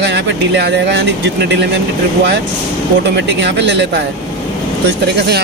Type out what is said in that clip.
यहाँ पे डिले आ जाएगा, यानी जितने डिले में हमने ट्रिप हुआ है ऑटोमेटिक यहाँ पे ले लेता है। तो इस तरीके से।